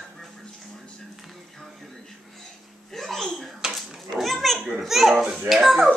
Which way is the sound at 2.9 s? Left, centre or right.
Centre.